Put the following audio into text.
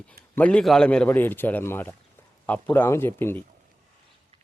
మళ్ళీ కాళ్ళ మీద పడి ఏడ్చాడనమాట. అప్పుడు ఆమె చెప్పింది.